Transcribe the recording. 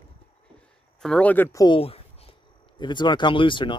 From a really good pull if it's going to come loose or not.